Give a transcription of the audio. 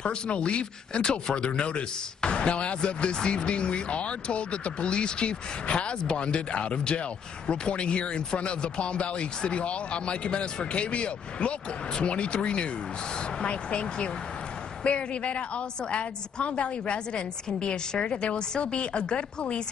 Personal leave until further notice. Now, as of this evening, we are told that the police chief has bonded out of jail. Reporting here in front of the Palm Valley City Hall, I'm Mike Jimenez for KVEO Local 23 News. Mike, thank you. Mayor Rivera also adds Palm Valley residents can be assured there will still be a good police